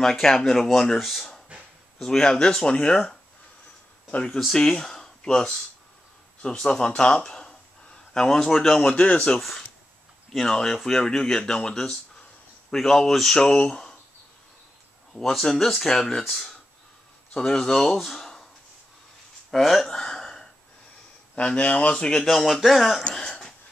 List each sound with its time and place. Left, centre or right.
0.0 s speech: centre
1.5 s a sound: right
2.0 s speech: centre
8.9 s speech: left
9.4 s speech: centre
15.1 s speech: centre
17.3 s speech: centre
19.5 s a sound: centre
21.4 s speech: left
22.2 s speech: centre